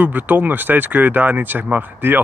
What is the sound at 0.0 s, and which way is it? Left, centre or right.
Speech, right.